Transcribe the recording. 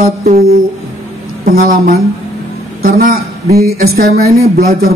Satu pengalaman karena di SKMA ini belajar.